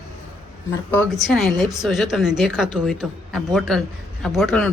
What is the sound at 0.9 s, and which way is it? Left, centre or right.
Speech, centre.